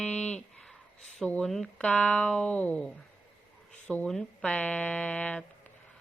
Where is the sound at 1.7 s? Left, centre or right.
Left.